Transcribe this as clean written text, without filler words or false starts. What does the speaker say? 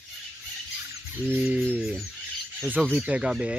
E resolvi pegar a BR.